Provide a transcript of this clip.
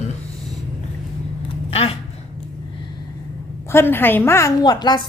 อ่ะ เพิ่นให้มางวดละ